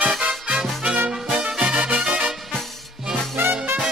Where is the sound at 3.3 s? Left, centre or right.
Right.